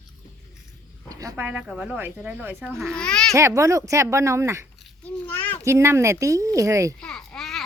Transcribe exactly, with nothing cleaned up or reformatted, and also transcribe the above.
แล้วไปแล้วก็ว่าลอยจะได้ลอยเศร้าหา แซ่บบ่ลูกแซ่บบ่นมน่ะ กินได้ กินน้ำแน่ตีเฮ้ย ค่ะ